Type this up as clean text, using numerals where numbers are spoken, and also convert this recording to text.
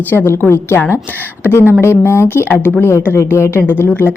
അതിൽ ഒഴിക്കുകയാണ്. അപ്പോൾ ഇത് നമ്മുടെ മാഗി അടിപൊളിയായിട്ട് റെഡി ആയിട്ടുണ്ട്. ഇതിൽ.